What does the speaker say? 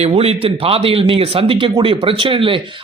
ஊழியத்தின் பாதையில் நீங்க சந்திக்கக்கூடிய பிரச்சனைகளை.